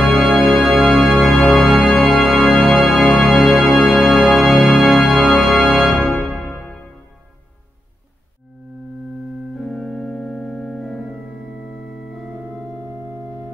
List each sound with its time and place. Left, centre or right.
0.0 s organ: centre
6.3 s music: centre
9.6 s organ: centre